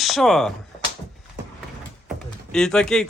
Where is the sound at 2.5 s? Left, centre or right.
Centre.